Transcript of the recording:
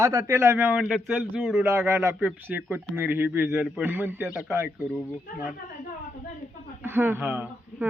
आता त्याला मी म्हणलं चल जोडू लागायला पेप्सी कोथमीर ही भिजल, पण म्हणते आता काय करू मला. हा.